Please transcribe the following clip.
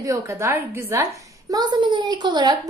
Bir o kadar güzel. Malzemelere ek olarak